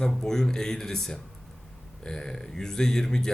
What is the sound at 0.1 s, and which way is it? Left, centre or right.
Speech, centre.